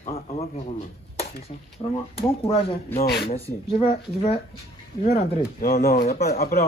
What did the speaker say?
Ah, on va faire comment? C'est ça. Vraiment, bon courage. Hein. Non, merci. Je vais rentrer. Non, non, y a pas. Après,